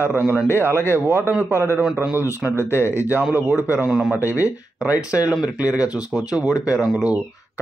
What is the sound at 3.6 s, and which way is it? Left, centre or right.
Speech, right.